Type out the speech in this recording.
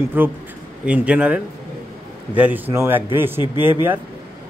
Improved in general. There is no aggressive behavior.